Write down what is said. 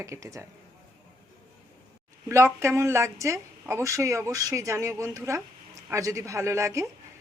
কেটে যায়। ব্লগ কেমন লাগছে অবশ্যই অবশ্যই জানিও বন্ধুরা, আর যদি ভালো লাগে।